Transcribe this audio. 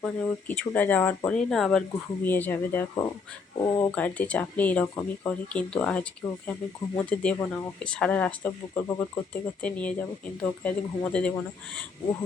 মানে ও কিছুটা যাওয়ার পরেই না আবার ঘুমিয়ে যাবে। দেখো ও গাড়িতে চাপলে এরকমই করে, কিন্তু আজকে ওকে আমি ঘুমোতে দেবো না। ওকে সারা রাস্তা বকর বকর করতে করতে নিয়ে যাব, কিন্তু ওকে আজ ঘুমোতে দেবো না। ও।